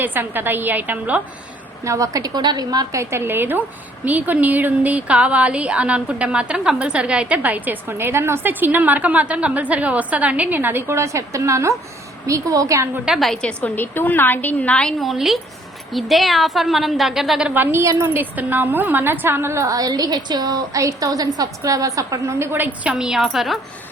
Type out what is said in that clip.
చేసాం కదా ఈ ఐటెంలో. నా ఒక్కటి కూడా రిమార్క్ అయితే లేదు. మీకు నీడ్ ఉంది, కావాలి అని అనుకుంటే మాత్రం కంపల్సరిగా అయితే బై చేసుకోండి. ఏదన్నా వస్తే చిన్న మరక మాత్రం కంపల్సరిగా వస్తుందండి, నేను అది కూడా చెప్తున్నాను. మీకు ఓకే అనుకుంటే బై చేసుకోండి. 299 ఓన్లీ. ఇదే ఆఫర్ మనం దగ్గర దగ్గర వన్ ఇయర్ నుండి ఇస్తున్నాము. మన channel LDH 8000 subscribers అప్పటి నుండి కూడా ఇచ్చాము ఈ ఆఫర్.